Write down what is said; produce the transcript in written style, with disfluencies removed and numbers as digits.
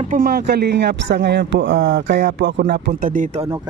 Po mga kalingap, sa ngayon po, kaya po ako napunta dito ano.